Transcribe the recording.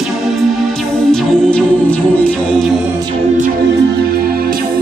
Nguvu.